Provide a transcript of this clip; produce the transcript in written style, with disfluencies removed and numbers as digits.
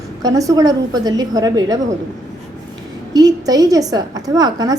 ಕನಸುಗಳ ರೂಪದಲ್ಲಿ ಹೊರಬೀಳಬಹುದು. ಈ ತೈಜಸ ಅಥವಾ.